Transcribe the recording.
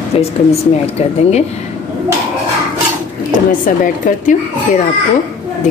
तो इसको हम इसमें ऐड कर देंगे। तो मैं सब ऐड करती हूँ, फिर आपको।